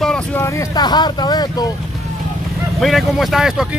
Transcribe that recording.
La ciudadanía está harta de esto. Miren cómo está esto aquí.